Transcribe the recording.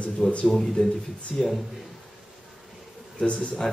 Situation identifizieren. Das ist